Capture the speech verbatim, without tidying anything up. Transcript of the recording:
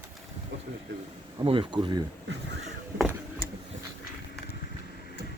Albo mnie wkurwiły.